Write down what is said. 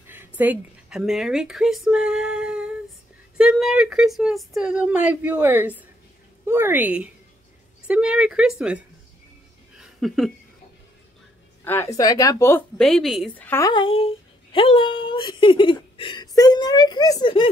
Say Merry Christmas. Say Merry Christmas to my viewers. Lori, say Merry Christmas. All right, so I got both babies. Hi. Hello. Say Merry Christmas.